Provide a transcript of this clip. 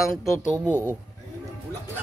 Ang tutubo. Oh.